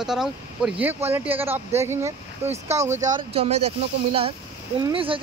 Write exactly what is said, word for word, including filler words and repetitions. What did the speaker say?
बता रहा हूँ। और ये क्वालिटी अगर आप देखेंगे तो इसका औजार जो हमें देखने को मिला है उन्नीस।